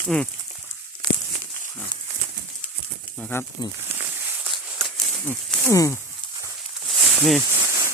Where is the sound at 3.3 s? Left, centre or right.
Left.